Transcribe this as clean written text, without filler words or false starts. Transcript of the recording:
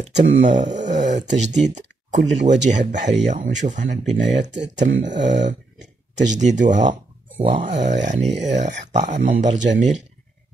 تم تجديد كل الواجهة البحرية، ونشوف هنا البنايات تم تجديدها ويعني إعطاء منظر جميل.